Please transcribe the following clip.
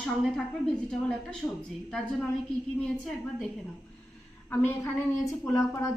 সঙ্গে থাকবে ভেজিটেবল একটা সবজি। তার জন্য আমি কি কি নিয়েছি একবার দেখে নাও। আমি এখানে নিয়েছি পোলাও করার।